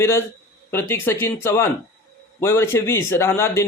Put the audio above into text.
मिरज, प्रतीक सचिन चव्हाण, वय वर्ष 20, राहणार.